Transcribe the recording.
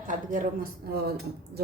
हात गरम.